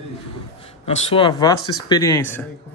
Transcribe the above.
Na sua vasta experiência.